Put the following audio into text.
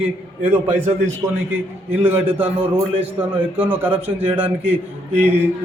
ఏదో పైసలు తీసుకోనికి ఇల్లు కట్టుతానో, రోడ్లు వేస్తానో, ఎక్కడో కరప్షన్ చేయడానికి ఈ.